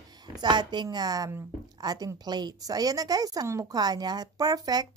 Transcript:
Sa ating plate. So, ayan na guys, ang mukha niya. Perfect.